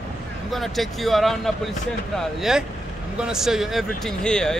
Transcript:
I'm gonna take you around Napoli Central, yeah? I'm gonna show you everything here.